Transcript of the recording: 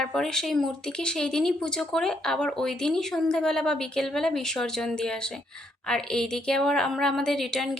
তারপরে সেই মূর্তিকে সেই দিনই পুজো করে আবার ওই দিনই সন্ধ্যাবেলা বা বিকেলবেলা বিসর্জন দিয়ে আসে। আর এইদিকে আবার আমরা আমাদের রিটার্ন।